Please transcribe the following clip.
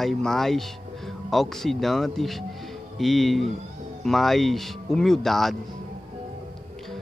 Mais oxidantes e mais humildade.